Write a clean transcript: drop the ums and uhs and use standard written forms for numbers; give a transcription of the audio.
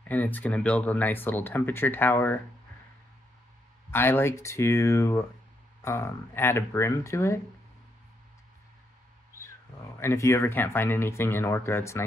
And it's gonna build a nice little temperature tower. I like to add a brim to it. And if you ever can't find anything in Orca, it's nice.